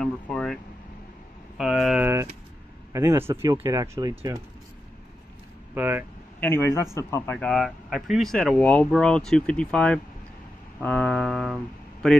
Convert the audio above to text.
Number for it, but I think that's the fuel kit actually too. But anyways, that's the pump I got. I previously had a Walbro 255, but